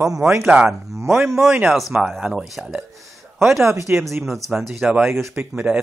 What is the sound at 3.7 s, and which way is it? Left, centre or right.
Speech, right.